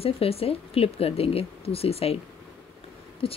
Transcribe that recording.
फिर से फ्लिप कर देंगे दूसरी साइड। तो।